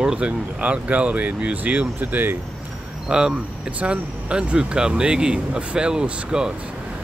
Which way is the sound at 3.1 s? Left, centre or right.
Centre.